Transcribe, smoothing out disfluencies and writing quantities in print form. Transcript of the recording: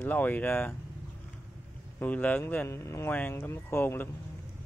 Lòi ra, nuôi lớn lên nó ngoan lắm, nó khôn lắm.